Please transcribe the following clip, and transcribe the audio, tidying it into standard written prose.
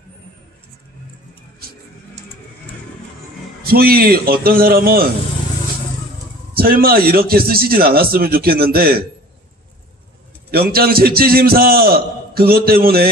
소위 어떤 사람은 설마 이렇게 쓰시진 않았으면 좋겠는데 영장실질심사 그것 때문에.